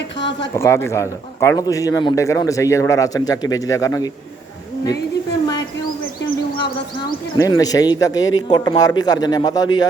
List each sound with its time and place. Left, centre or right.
0.2 s a sound: left
0.5 s a man's voice: centre
7.3 s a man's voice: centre